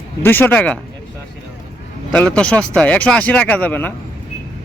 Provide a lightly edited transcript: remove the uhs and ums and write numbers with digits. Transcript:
200 টাকা, তাহলে তো সস্তা। 180 রাখা যাবে না?